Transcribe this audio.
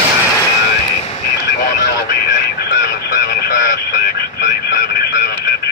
EC1 number will be 87756. It's 877.